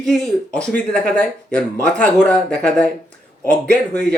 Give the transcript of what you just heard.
কি অসুবিধা দেখা দেয়? যেমন মাথা ঘোরা দেখা দেয়, অজ্ঞান হয়ে।